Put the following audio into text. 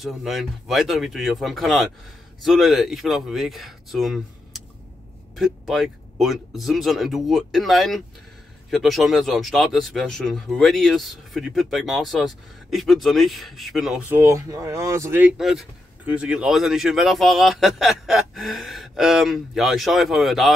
Zu einem neuen weiteren Video hier auf meinem Kanal. So Leute, ich bin auf dem Weg zum Pitbike und Simson Enduro in Nein. Ich werde mal schauen, wer so am Start ist, wer schon ready ist für die Pitbike Masters. Ich bin's noch nicht. Ich bin auch so, naja, es regnet. Grüße gehen raus an die schönen Wetterfahrer. Ja, ich schaue einfach, wer da